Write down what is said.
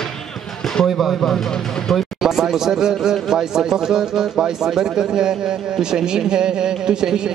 कोई बात नहीं, कोई बाइस मुसर्रत, बाइस फ़ख्र, बाइस बरकत है। तू शहीन है, तू शहीन।